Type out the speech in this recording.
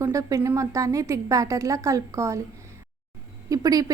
పిండి మొత్తాన్ని థిక్ బ్యాటర్లా కలుపుకోవాలి. ఇప్పుడు ఈ